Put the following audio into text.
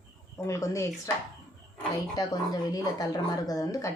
உங்களுக்கு வந்து எக்ஸ்ட்ரா லைட்டாக கொஞ்சம் வெளியில் தள்ளுற மாதிரி இருக்கிறத வந்து கட்.